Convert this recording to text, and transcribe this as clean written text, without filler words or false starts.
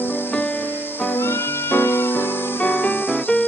(no speech)